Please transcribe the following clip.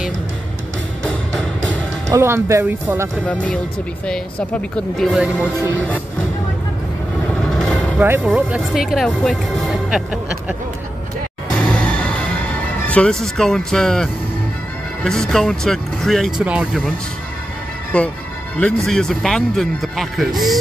Although I'm very full after my meal, to be fair, so I probably couldn't deal with any more cheese. Right, we're up. Let's take it out quick. So this is going to create an argument, but Lindsay has abandoned the Packers.